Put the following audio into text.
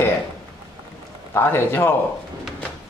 铁，打铁之后。